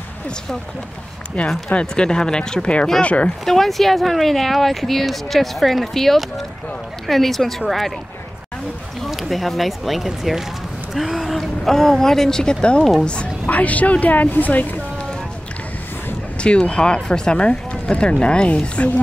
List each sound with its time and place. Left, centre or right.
1.5 s speech: centre
3.4 s speech: centre
9.0 s a woman's voice: centre; by 14.8 s left
16.3 s speech: left